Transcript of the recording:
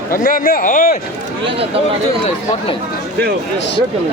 Spot নাই।